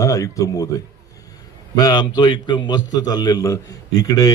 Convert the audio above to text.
आयुक्त महोदय, मग आमचं इतकं मस्त चाललेलं ना इकडे.